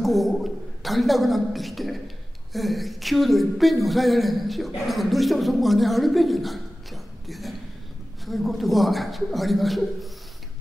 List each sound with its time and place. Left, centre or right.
0.0 s a woman's voice: centre